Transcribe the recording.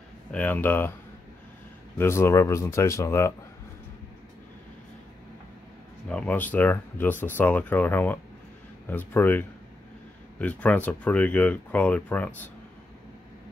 And this is a representation of that. Not much there, just a solid color helmet. It's pretty. These prints are pretty good quality prints.